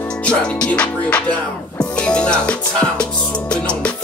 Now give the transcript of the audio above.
Trying to get real down, even out of town, swooping on the.